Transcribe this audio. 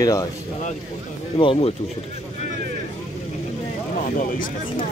Ima li muje tu što? Ima dole ispod.